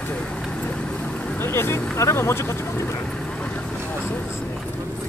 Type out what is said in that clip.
あれももうちょいこっち持ってくる。そうですね。